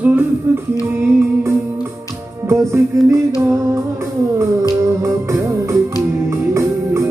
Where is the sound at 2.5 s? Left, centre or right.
Right.